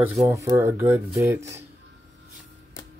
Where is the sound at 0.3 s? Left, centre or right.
Centre.